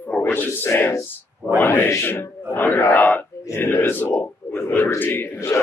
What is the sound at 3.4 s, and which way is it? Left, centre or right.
A man's voice, left.